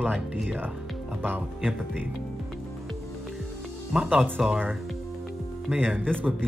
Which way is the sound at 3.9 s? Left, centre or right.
Right.